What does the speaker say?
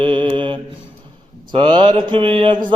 Церкві, як